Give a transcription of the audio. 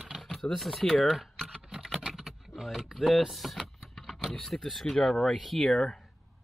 So this is here, like this. You stick the screwdriver right here.